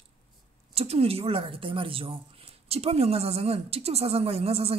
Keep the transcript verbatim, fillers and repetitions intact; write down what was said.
적중률이 올라가겠다 이 말이죠. 집합 연관사상은 직접 사상과 연관사상.